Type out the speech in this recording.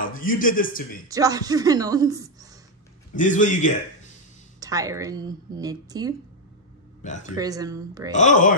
You did this to me. Josh Reynolds. This is what you get. Tyrann Mathieu. Matthew. Prism Break. Oh, all